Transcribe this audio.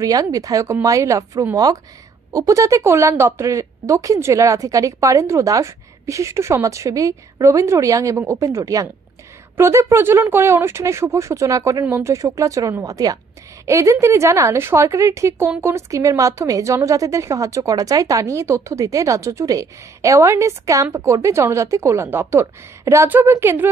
রিয়াং, বিধায়ক মাইলা ফ্রুমগ, উপজাতি কল্যাণ দপ্তরের দক্ষিণ জেলার আধিকারিক পারেন্দ্র দাস, বিশিষ্ট সমাজসেবী রবীন্দ্র রিয়াং এবং উপেন্দ্র রিয়াং। প্রদীপ প্রজ্বলন করে অনুষ্ঠানে শুভ সূচনা করেন মন্ত্রী শুক্লাচরণ নোয়াতিয়া। এদিন তিনি জানান, সরকারের ঠিক কোন কোন স্কিমের মাধ্যমে জনজাতিদের সাহায্য করা যায় তা নিয়ে তথ্য দিতে রাজ্য জুড়ে অ্যাওয়ারনেস ক্যাম্প করবে জনজাতি কল্যাণ দপ্তর। রাজ্য এবং কেন্দ্রীয়।